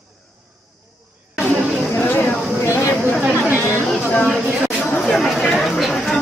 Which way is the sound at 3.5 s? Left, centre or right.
Left.